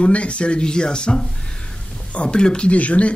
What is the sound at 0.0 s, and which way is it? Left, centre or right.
Speech, left.